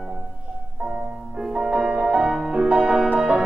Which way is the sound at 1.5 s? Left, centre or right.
Centre.